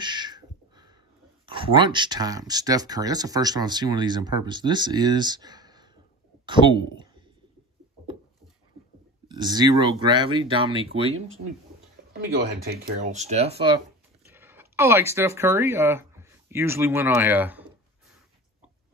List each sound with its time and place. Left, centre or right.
0.0 s a sound: centre
1.4 s speech: centre
9.3 s speech: centre
11.1 s speech: right
12.1 s speech: right
14.2 s speech: centre